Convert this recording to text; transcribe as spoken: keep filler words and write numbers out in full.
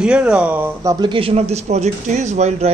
Here uh, the application of this project is while driving.